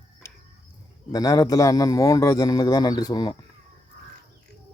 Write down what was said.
இந்த நேரத்தில் அண்ணன் மோகன்ராஜ் அண்ணனுக்கு தான் நன்றி சொல்லணும்.